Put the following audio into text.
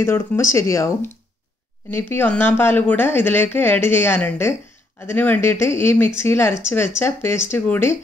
ചെയ്ത് കൊടുക്കുമ്പോൾ ശരിയാവും. ഇനിയിപ്പോൾ ഈ ഒന്നാം പാൽ കൂടെ ഇതിലേക്ക് ആഡ് ചെയ്യാനുണ്ട്. അതിന് വേണ്ടിയിട്ട് ഈ മിക്സിയിൽ അരച്ച് വെച്ച പേസ്റ്റ് കൂടി.